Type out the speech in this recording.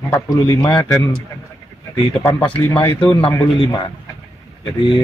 45 dan di depan pos 5 itu 65. Jadi